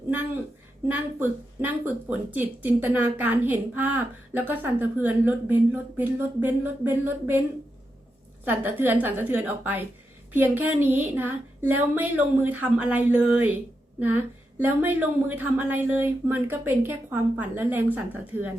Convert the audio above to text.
นั่งฝึกฝนจิตจินตนาการเห็นภาพ แล้วก็สั่นสะเทือนรถเบนซ์รถเบนซ์รถเบนซ์รถเบนซ์รถเบนซ์ สั่นสะเทือนสั่นสะเทือนออกไป เพียงแค่นี้นะ แล้วไม่ลงมือทำอะไรเลยนะ แล้วไม่ลงมือทำอะไรเลย มันก็เป็นแค่ความฝันและแรงสั่นสะเทือน